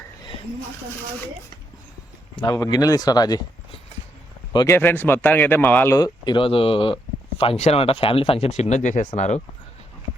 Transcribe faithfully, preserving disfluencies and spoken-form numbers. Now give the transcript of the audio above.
నాకు ఒక గిన్నెలు తీసుకురా రాజీ. ఓకే ఫ్రెండ్స్, మొత్తానికి అయితే మా వాళ్ళు ఈరోజు ఫంక్షన్ అనమాట, ఫ్యామిలీ ఫంక్షన్ చిన్నది చేసేస్తున్నారు.